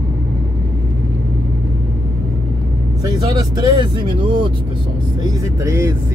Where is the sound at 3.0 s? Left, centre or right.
Centre.